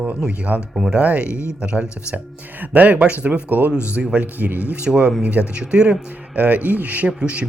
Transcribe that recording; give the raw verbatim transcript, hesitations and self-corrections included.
Ну, гігант помирає, і, на жаль, це все. Далі, як бачите, зробив колоду з Валькірії. Її всього я міг взяти чотири, е, і ще плюс.